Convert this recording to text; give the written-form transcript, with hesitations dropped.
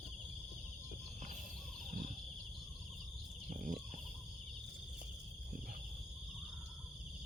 แบบนี้